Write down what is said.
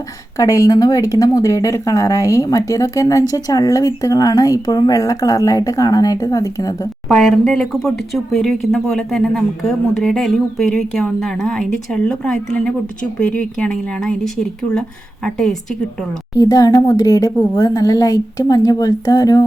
കടയിൽ നിന്ന് മേടിക്കുന്ന മുതിരയുടെ ഒരു കളറായി. മറ്റേതൊക്കെ എന്താണെന്ന് വെച്ചാൽ ചള്ള വിത്തുകളാണ് ഇപ്പോഴും വെള്ള കളറിലായിട്ട് കാണാനായിട്ട് സാധിക്കുന്നത്. പയറിന്റെ ഇലക്ക് പൊട്ടിച്ച് ഉപ്പേരി വെക്കുന്ന പോലെ തന്നെ നമുക്ക് മുതിരയുടെ ഇലയും ഉപ്പേരി വെക്കാവുന്നതാണ്. അതിന്റെ ചള്ള് പ്രായത്തിൽ തന്നെ പൊട്ടിച്ച് ഉപ്പേരി വെക്കുകയാണെങ്കിലാണ് അതിന്റെ ശരിക്കുള്ള ആ ടേസ്റ്റ് കിട്ടുള്ളൂ. ഇതാണ് മുതിരയുടെ പൂവ്. നല്ല ലൈറ്റ് മഞ്ഞ പോലത്തെ ഒരു